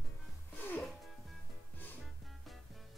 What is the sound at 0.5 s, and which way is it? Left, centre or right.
Music, left.